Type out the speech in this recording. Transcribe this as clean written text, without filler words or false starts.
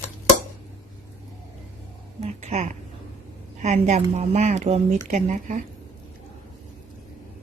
มาค่ะ ทานยำมาม่ารวมมิตรกันนะคะ